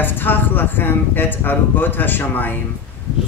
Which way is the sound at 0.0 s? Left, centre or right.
Left.